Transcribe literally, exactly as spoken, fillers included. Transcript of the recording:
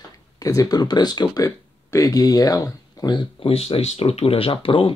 Quer dizer, pelo preço que eu pe- peguei ela, com, com essa estrutura já pronta,